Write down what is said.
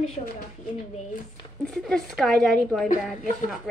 Show it off anyways. This is the Sky Daddy blind bag. It's not